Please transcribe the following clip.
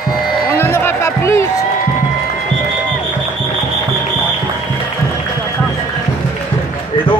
On n'en aura pas plus. Et donc,